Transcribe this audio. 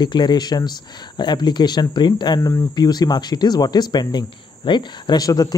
Declarations, application print and PUC marksheet is what is pending, right? Rest of the